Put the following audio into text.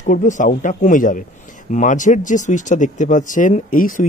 করবে, সাউন্ডটা কমে যাবে। মাঝের যে সুইচটা দেখতে পাচ্ছেন, এই সুইচ।